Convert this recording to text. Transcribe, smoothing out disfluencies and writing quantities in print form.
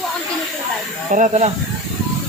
Akong tinutulay. Tara, tara.